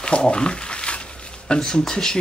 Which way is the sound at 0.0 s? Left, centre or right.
Left.